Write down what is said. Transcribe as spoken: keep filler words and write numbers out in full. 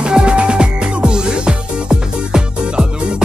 Do góry. Na dół.